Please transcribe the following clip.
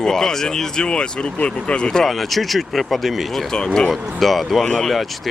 Я не издеваюсь, вы рукой показываете. Правильно, чуть-чуть приподнимите. Вот так, вот, да, 2 0 4.